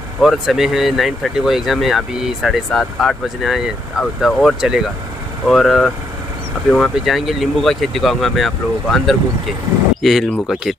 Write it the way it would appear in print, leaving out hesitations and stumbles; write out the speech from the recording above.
और समय है 9:30 को एग्ज़ाम है, अभी 7:30 8 बजने आए हैं, अब तो और चलेगा। और अभी वहाँ पे जाएंगे, नींबू का खेत दिखाऊंगा मैं आप लोगों को अंदर घूम के। ये है नींबू का खेत।